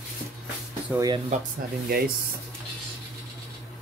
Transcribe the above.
So, i-unbox natin guys.